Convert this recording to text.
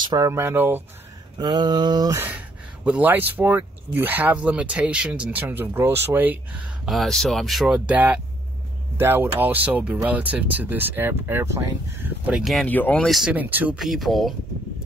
Experimental. With Lightsport, you have limitations in terms of gross weight, so I'm sure that that would also be relative to this airplane. But again, you're only sitting two people.